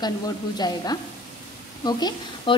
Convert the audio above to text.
Convert हो जाएगा, okay. और।